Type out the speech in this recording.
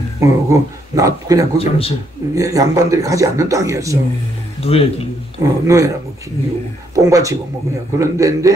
그냥 거기는 양반들이 가지 않는 땅이었어. 노예 길리. 노예나 뭐 길리고 뽕받치고 뭐 그냥 그런 데인데.